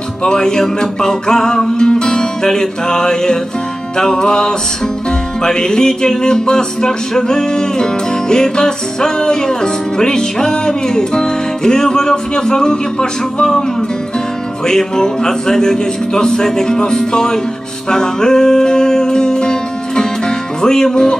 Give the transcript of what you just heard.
По военным полкам долетает до вас повелительный бас старшины, и, касаясь плечами и выровняв руки по швам, вы ему отзоветесь, кто с этой, кто с той стороны. Вы ему